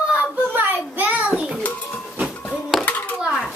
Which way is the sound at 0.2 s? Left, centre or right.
Right.